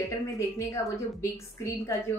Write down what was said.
Theatre में देखने का वो जो बिग स्क्रीन का जो।